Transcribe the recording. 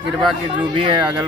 कृपा की जो भी है अगल।